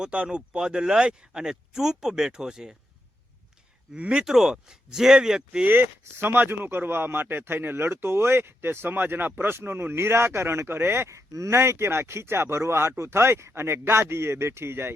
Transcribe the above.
પોતાનું પદ લઈ અને ચૂપ બેઠો છે. મિત્રો, જે વ્યક્તિ સમાજનું કરવા માટે થઈને લડતો હોય તે સમાજના પ્રશ્નોનું નિરાકરણ કરે, નહીં કે ખીચા ભરવા હાટું થઈ અને ગાદીએ બેઠી જાય.